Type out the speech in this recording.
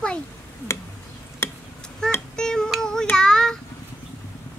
Ate mo ya.